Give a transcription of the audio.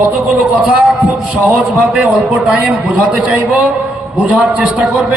কতগুলো কথা খুব সহজভাবে অল্প টাইম বোঝাতে চাইব, বোঝার চেষ্টা করবে।